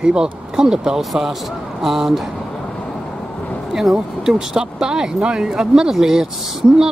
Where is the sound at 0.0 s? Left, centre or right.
Centre.